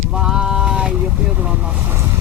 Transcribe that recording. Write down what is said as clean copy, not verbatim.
Vay, yapıyordu vallahi.